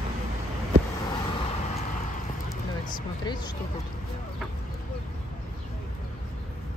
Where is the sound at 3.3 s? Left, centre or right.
Centre.